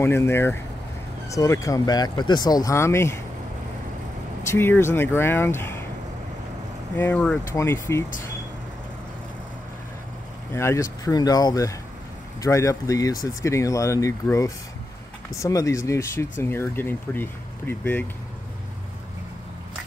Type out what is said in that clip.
In there, so it'll come back. But this old Hami, 2 years in the ground, and we're at 20 feet. And I just pruned all the dried up leaves. It's getting a lot of new growth. But some of these new shoots in here are getting pretty, pretty big.